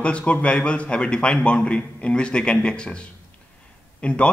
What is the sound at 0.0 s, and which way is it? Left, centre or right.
A man's voice, left.